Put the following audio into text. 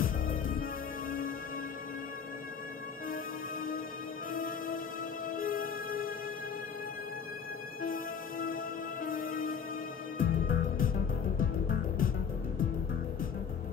(no speech)